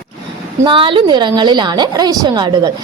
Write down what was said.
നാലു നിറങ്ങളിലാണ് റേഷൻ കാർഡുകൾ.